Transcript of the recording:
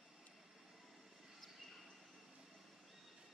(no speech)